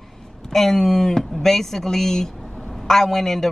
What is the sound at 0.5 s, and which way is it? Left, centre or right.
Speech, centre.